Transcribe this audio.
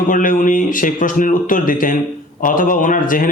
করলে উনি সেই প্রশ্নের উত্তর দিতেন, অথবা ওনার জেহেনে।